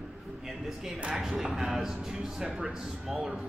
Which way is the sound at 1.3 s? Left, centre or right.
Centre.